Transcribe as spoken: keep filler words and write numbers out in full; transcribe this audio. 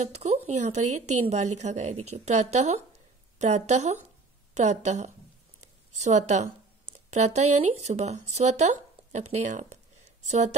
शब्द को यहाँ पर ये तीन बार लिखा गया है। देखिए, प्रातः प्रातः प्रातः, स्वतः, प्रातः यानी सुबह, स्वतः अपने आप, स्वतः।